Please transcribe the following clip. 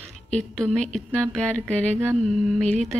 एक तुम्हें इतना प्यार करेगा मेरी तरह।